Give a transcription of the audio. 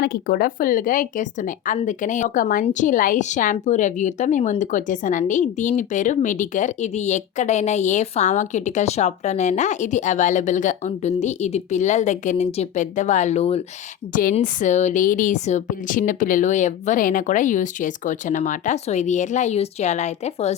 మనకి కూడా ఫుల్గా ఎక్కేస్తున్నాయి. అందుకనే ఒక మంచి లైస్ షాంపూ రివ్యూతో మీ ముందుకు వచ్చేసానండి. దీని పేరు మెడికర్. ఇది ఎక్కడైనా ఏ ఫార్మాక్యూటికల్ షాప్లోనైనా ఇది అవైలబుల్గా ఉంటుంది. ఇది పిల్లల దగ్గర నుంచి పెద్దవాళ్ళు, జెంట్స్, లేడీస్, చిన్నపిల్లలు ఎవరైనా కూడా యూజ్ చేసుకోవచ్చు అన్నమాట. సో ఇది ఎలా యూజ్ చేయాలో అయితే ఫస్ట్